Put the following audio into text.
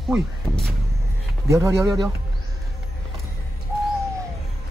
อุ้ย เดี๋ยว เดี๋ยว เดี๋ยว เดี๋ยว